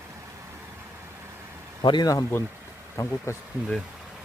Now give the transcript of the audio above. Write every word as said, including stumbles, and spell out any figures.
발이나 한번 담글까 싶은데.